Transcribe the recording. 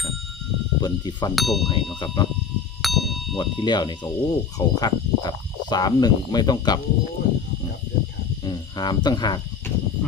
เพิ่นที่ฟันธงให้เนาะครับเนาะ งวดที่แล้วนี่ก็โอ้เขาคัดครับ31ไม่ต้องกลับ โอ้ยครับเด็ดขาด หามตั้งหาก